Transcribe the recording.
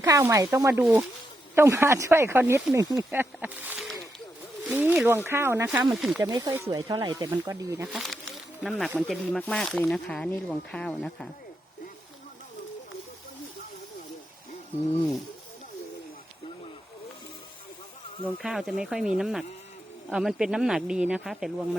ข้าวใหม่ต้องมาดู ต้องมาช่วยเขานิดนึง นี่รวงข้าวนะคะ มันถึงจะไม่ค่อยสวยเท่าไหร่แต่มันก็ดีนะคะ น้ำหนักมันจะดีมากๆเลยนะคะ นี่รวงข้าวนะคะ นี่ รวงข้าวจะไม่ค่อยมีน้ำหนัก มันเป็นน้ำหนักดีนะคะ แต่รวงมัน